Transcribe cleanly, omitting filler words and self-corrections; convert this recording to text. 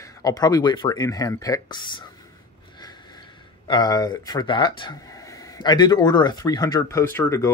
I'll probably wait for InHand Picks for that. I did order a 300 poster to go